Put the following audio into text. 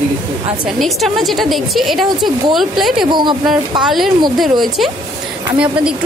আচ্ছা, নেক্সট আমরা যেটা দেখছি এটা হচ্ছে গোল্ড প্লেট এবং আপনার পার্লের মধ্যে রয়েছে। আমি আপনাদের একটু